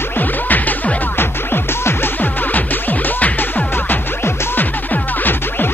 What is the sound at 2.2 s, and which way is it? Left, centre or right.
Music, left.